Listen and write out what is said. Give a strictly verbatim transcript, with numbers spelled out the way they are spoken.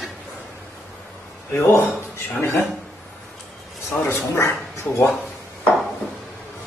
哎呦，香的很！撒点葱段，出锅。